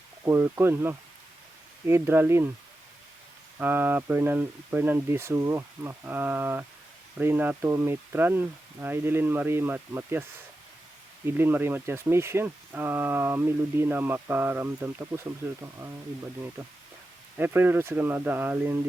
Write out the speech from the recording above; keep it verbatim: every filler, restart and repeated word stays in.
Corcon, no? Edralin uh, Fernan Fernandezuro, no? Uh, Renato Mitran, uh, Edeline Marie Mat Matias, Edeline Marie Matias Mission, uh, Melodina Makaramdam. Tapos ito, uh, iba din ito. April Rose Canada, Alin.